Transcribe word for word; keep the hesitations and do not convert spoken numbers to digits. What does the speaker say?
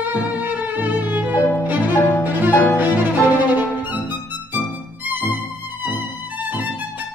(no speech)